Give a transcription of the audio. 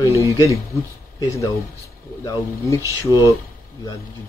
You get a good person that will make sure you